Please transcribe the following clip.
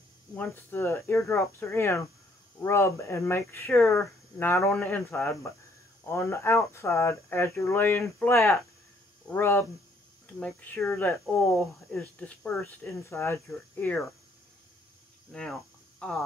Once the eardrops are in, rub and make sure, not on the inside, but on the outside, as you're laying flat, rub to make sure that oil is dispersed inside your ear. Now,